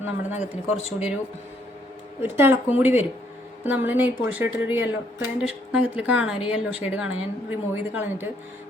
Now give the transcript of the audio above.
നമ്മുടെ നഖത്തിന് കുറച്ചുകൂടി ഒരു തിളക്കം കൂടി വരും. അപ്പോൾ നമ്മൾ നെയിൽ പോളിഷ് ഇട്ടൊരു യെല്ലോ, ഇപ്പോൾ എന്റെ നഖത്തിൽ കാണാൻ ഒരു യെല്ലോ ഷെയ്ഡ് കാണാൻ, ഞാൻ റിമൂവ് ചെയ്ത് കളഞ്ഞിട്ട്.